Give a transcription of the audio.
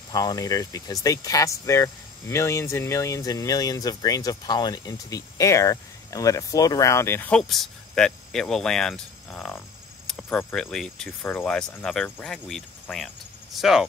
Pollinators because they cast their millions and millions and millions of grains of pollen into the air and let it float around in hopes that it will land appropriately to fertilize another ragweed plant. So.